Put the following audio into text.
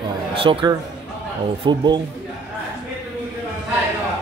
Soccer or football.